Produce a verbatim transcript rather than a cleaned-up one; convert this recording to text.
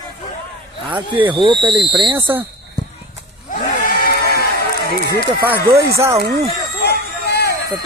Árbitro errou pela imprensa. Bujuca faz dois a um.